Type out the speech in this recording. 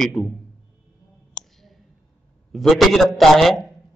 Weightage रखता है।